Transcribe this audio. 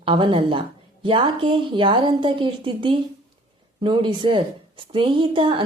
ಅವನಲ್ಲ. ಯಾಕೆ, ಯಾರಂತ ಕೇಳ್ತಿದ್ದಿ? ನೋಡಿ ಸರ್, ಸ್ನೇಹಿತ.